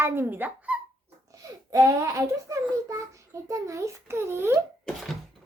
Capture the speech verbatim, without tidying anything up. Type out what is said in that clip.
아닙니다. 네, 알겠습니다. 일단 아이스크림.